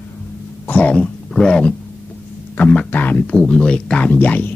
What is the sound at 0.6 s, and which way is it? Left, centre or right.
Speech, centre.